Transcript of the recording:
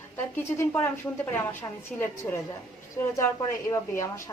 তার কিছুদিন পরে আমি শুনতে পারি আমার স্বামী সিলেট চলে যায়। চলে যাওয়ার পরে এভাবেই আমার স্বামী।